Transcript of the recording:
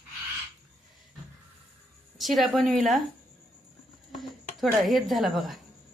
शिरा बनविला, थोडा हेच झाला बघा.